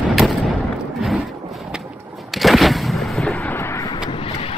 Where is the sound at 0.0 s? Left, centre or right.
Centre.